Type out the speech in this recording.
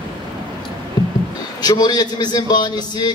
Cumhuriyetimizin banisi.